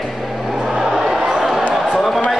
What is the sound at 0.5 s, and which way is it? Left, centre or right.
Music, centre.